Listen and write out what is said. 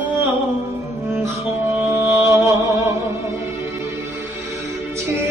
好。